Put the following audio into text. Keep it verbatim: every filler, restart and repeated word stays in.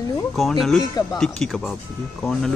Corn आलू टिक्की कबाब, ये corn आलू।